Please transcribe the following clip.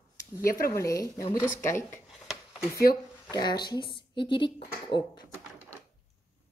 Juffrou wil hê, nou moet ons kyk hoeveel kersies het hierdie koek op.